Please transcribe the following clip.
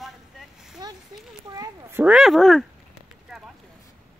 No, just leave them forever. Forever? Grab onto it.